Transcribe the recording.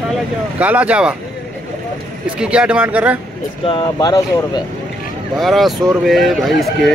काला जावा। इसकी क्या डिमांड कर रहे हैं? इसका 1200 रुपये। 1200 रुपये भाई इसके।